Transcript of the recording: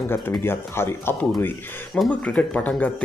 ගත්ත විදිහත් හරි අපූරුයි. මම ක්‍රිකට් පටන් ගත්තේ.